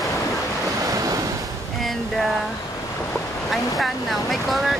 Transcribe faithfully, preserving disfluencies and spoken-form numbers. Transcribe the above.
And uh, I'm tan now. My color